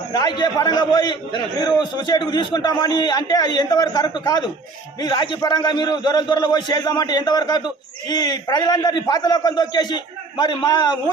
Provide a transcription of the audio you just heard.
రాజకీయ పరంగా పోయి మీరు సొసైటీకి తీసుకుంటామని అంటే అది ఎంతవరకు కరెక్ట్ కాదు. మీ రాజకీయ పరంగా మీరు దొరలు దొరలు పోయి చేద్దామంటే ఎంతవరకు కరెక్ట్? ఈ ప్రజలందరినీ పాతలోకం తొక్కేసి మరి మా.